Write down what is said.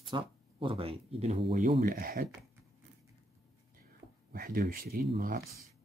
46. إذن هو يوم الأحد 21 مارس.